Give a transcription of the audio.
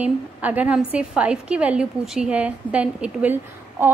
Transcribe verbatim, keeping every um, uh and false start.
अगर हमसे फाइव की वैल्यू पूछी है then it will.